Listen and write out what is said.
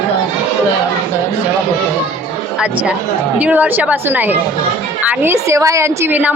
सेवा करतो. अच्छा, 1.5 वर्षापासून आहे आणि सेवा यांची विना.